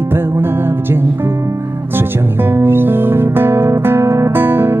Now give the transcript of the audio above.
Pełna wdzięku trzecia miłość.